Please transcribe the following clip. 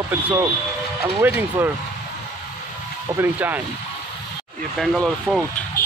Open, so I'm waiting for opening time. ये Bangalore fort.